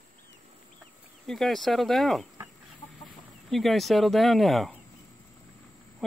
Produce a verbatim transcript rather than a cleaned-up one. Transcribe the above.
You guys settle down. You guys settle down now.